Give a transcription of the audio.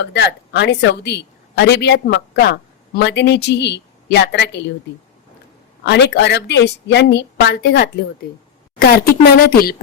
Baghdad आणि सौदी अरेबियात मक्का मदिनेचीही यात्रा केली होती. अनेक अरब देश यांनी पालथे घातले होते. कार्तिक महिन्यातील.